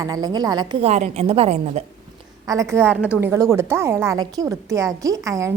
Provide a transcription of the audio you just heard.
അല്ലെങ്കിൽ അലക്കുകാരൻ എന്ന് പറയുന്നത്. അലക്കുകാരന് തുണികൾ കൊടുത്ത് അയാൾ അലക്കി വൃത്തിയാക്കി അയൺ.